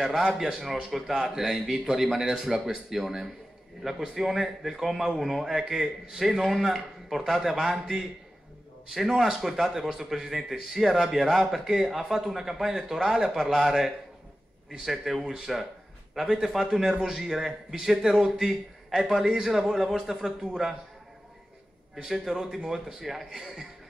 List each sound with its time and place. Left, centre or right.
0.0 s a man's voice: centre
8.9 s a man's voice: centre
15.2 s a man's voice: centre
21.9 s a man's voice: centre